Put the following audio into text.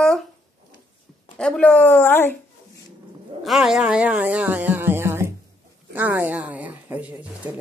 এ বুলো, আয় আয় আয় আয় আয় আয় আয় আয় আয় আয়, চলে।